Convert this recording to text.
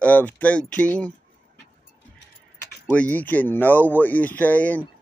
of 13, where you can know what you're saying.